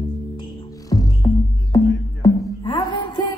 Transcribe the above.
I've been thinking.